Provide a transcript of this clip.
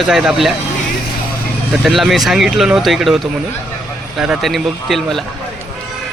आहेत आपल्या, तर त्यांना मी सांगितलं नव्हतं इकडे होतो म्हणून, तर आता त्यांनी बघतील मला.